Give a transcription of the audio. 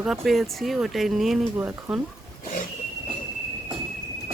পেয়েছি, ওটাই নিয়ে নিব এখন।